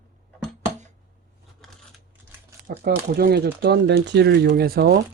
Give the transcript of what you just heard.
아까 고정해줬던 렌치를 이용해서.